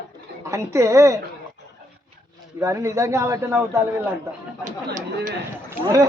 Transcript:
అంటే ఇవన్నీ నిజం కాబట్టి నవ్వుతారు వీళ్ళంతా.